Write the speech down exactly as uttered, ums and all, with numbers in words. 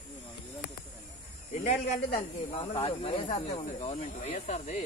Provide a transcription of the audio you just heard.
ఎన్నేళ్ళు కంటే దానికి మామూలుగా వైఎస్ఆర్దే ఉంది. గవర్నమెంట్ వైఎస్ఆర్ది.